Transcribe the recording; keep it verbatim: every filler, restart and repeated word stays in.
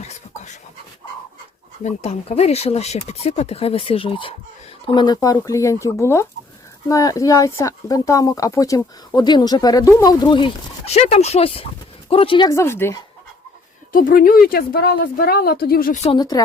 Зараз покажу вам. Бентамка. Вирішила ще підсипати, хай висижують. У мене пару клієнтів було на яйця бентамок, а потім один уже передумав, другий ще там щось. Коротше, як завжди. То бронюють, я збирала, збирала, а тоді вже все, не треба.